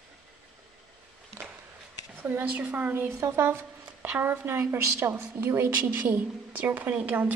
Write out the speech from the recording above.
From Master Farney Valve, Power of Niagara Stealth, UHET, 0.8 gallons.